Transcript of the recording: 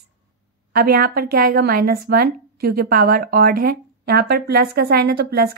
अब यहाँ पर क्या आएगा -1 क्योंकि पावर ऑड है, यहाँ पर प्लस का साइन है तो प्लस।